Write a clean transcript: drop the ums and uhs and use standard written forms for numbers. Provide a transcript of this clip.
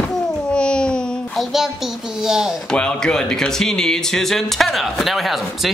I love BB-8. Well, good, because he needs his antenna. And now he has them. See?